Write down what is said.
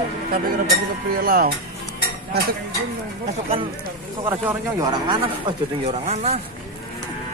Tapi kira berarti kepriye lah. Masuk kan sok orang ya orang anak, oh jadi ya orang anak.